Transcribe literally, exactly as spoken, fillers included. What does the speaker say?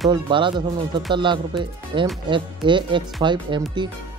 बारह दशमलव उनसत्तर लाख रुपये, M X A X five M T।